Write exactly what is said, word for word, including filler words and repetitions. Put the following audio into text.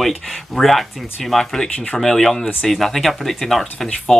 Week, reacting to my predictions from early on in the season. I think I predicted Norwich to finish fourth.